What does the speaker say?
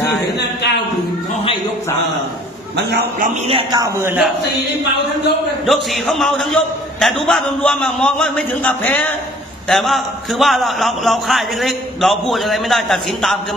ที่เห็นนะ90,000เขาให้ยกสาม มันเรามีแรก90,000นะ ยกสี่นี่เมาทั้งยกเลย ยกสี่เขาเมาทั้งยก แต่ดูภาพรวมๆมองว่าไม่ถึงกับแพ้ แต่ว่าคือว่าเราค่ายเล็กๆเราพูดอะไรไม่ได้ตัดสินตาม